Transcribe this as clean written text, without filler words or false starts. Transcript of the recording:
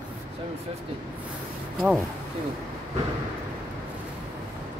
750. Oh. Kilo.